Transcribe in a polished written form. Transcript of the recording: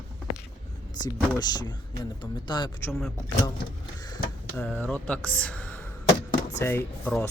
Ці боші, я не пам'ятаю, по чому я купляв. Rotax цей просто.